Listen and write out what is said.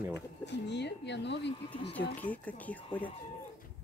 Нет, я новеньких нашла. Индюки какие ходят.